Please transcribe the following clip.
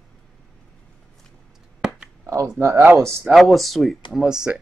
That was sweet, I must say.